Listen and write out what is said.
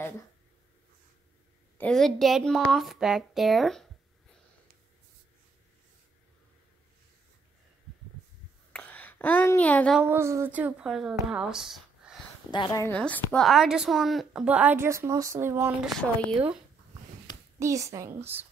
There's a dead moth back there. And yeah, that was the two parts of the house that I missed. But I just mostly wanted to show you these things.